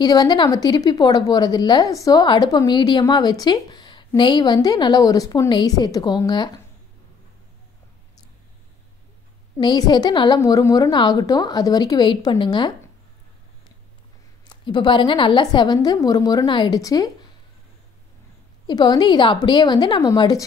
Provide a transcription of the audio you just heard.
இது வந்து நம்ம திருப்பி போட போகிறதில்ல. ஸோ அடுப்பை மீடியமாக வச்சு நெய் வந்து நல்லா ஒரு ஸ்பூன் நெய் சேர்த்துக்கோங்க. நெய் சேர்த்து நல்லா மொறு மொறுன்னு ஆகட்டும், அது வரைக்கும் வெயிட் பண்ணுங்கள். இப்போ பாருங்கள், நல்லா செவந்து மொறு மொறுன்னு ஆயிடுச்சு. இப்போ வந்து இதை அப்படியே வந்து நம்ம மடிச்சு